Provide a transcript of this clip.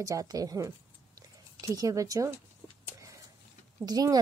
जाते हैं। ठीक है बच्चों, དེ་རིང་ང་